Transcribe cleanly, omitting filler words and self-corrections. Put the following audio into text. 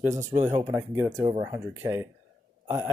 Business. Really hoping I can get it to over 100K. I